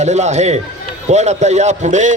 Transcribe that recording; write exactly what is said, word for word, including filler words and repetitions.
झालेला आहे, पण आता यापुढे.